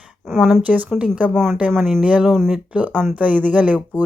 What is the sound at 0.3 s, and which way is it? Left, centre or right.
Speech, centre.